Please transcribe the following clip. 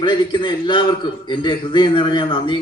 ഇവിടെ ഇരിക്കുന്ന എല്ലാവർക്കും എന്റെ ഹൃദയം നിറഞ്ഞ നന്ദി.